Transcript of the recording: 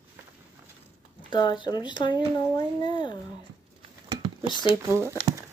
Guys, I'm just letting you know right now. The staple.